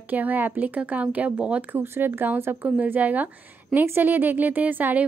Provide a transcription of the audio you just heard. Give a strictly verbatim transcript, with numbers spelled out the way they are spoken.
किया हुआ है, एप्लिक का काम किया, बहुत खूबसूरत गाउन आपको मिल जाएगा। नेक्स्ट चलिए देख लेते हैं सारे।